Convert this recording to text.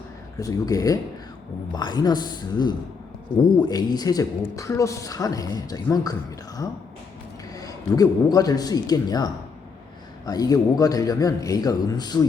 그래서 이게 마이너스 5a 세제곱 플러스 4네. 자, 이만큼입니다. 이게 5가 될 수 있겠냐? 아, 이게 5가 되려면 a가 음수.